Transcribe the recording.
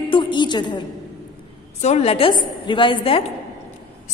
To each other. So let us revise that.